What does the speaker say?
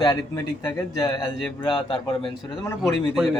Arithmetic থাকে, যা algebra, তারপরে মেনসুরেশন, মানে পরিমিতি যেটা।